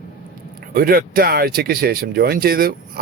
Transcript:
ഒരൊറ്റ ആഴ്ചയ്ക്ക് ശേഷം ജോയിൻ ചെയ്ത്.